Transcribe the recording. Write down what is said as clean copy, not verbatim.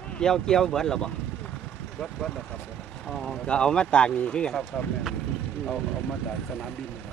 เกี่ยวเบิดแล้วบ่ เบิดแล้วครับ อ๋อก็เอามาตากนี่คือกัน ครับครับแม่นเอามาจากสนามบินครับ